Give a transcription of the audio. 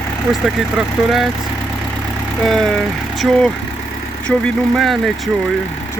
Ось такий тракторець. Чо він у мене, чо